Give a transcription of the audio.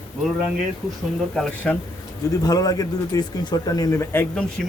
গোল রঙের খুব সুন্দর কালেকশন। যদি ভালো লাগে দ্রুত স্ক্রিনশটটা নিয়ে নেবে, একদম সীমিত।